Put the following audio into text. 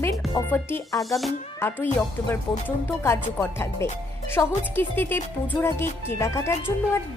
অফারটি আগামী 8ই অক্টোবর পর্যন্ত কার্যকর থাকবে। সহজ কিস্তিতে পুজোর আগে কেনাকাটার জন্য আর